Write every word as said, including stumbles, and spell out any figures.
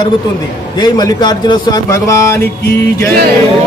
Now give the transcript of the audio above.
జరుగుతుంది. జై మల్లికార్జున స్వామి భగవానికి జై.